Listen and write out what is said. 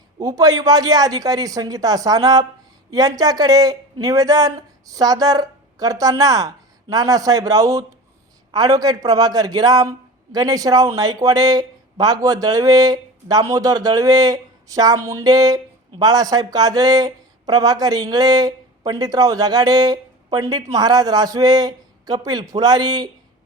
उपविभागीय अधिकारी संगीता सानप यांच्याकडे निवेदन सादर करताना नानासाहेब राऊत, ॲडव्होकेट प्रभाकर गिराम, गणेशराव नाईकवाडे, भागवत दळवे, दामोदर दळवे, श्याम मुंडे, बाळासाहेब काजळे, प्रभाकर इंगळे, पंडितराव जगाडे, पंडित महाराज रासवे, कपिल फुलारी.